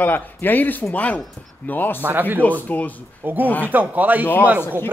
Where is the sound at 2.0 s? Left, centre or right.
Right.